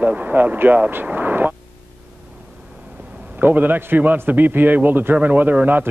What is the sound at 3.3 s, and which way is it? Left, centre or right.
A man's voice, right.